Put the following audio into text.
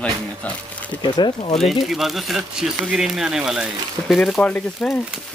ठीक है सर। और देखिए की बात करूँ सिर्फ 600 की रेंज में आने वाला है। सुपीरियर क्वालिटी किसमें?